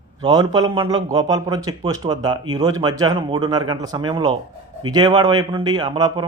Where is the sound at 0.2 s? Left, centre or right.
Centre.